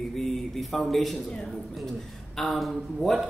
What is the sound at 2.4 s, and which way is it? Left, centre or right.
Speech, centre.